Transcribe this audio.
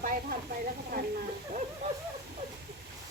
ไปผ่านไปแล้วก็ผ่านมา